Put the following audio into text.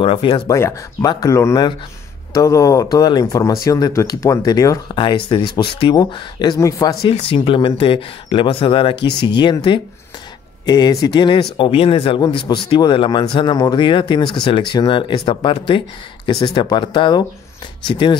Fotografías, vaya, va a clonar toda la información de tu equipo anterior a este dispositivo. Es muy fácil, simplemente le vas a dar aquí siguiente. Si tienes o vienes de algún dispositivo de la manzana mordida, tienes que seleccionar esta parte, que es este apartado. Si tienes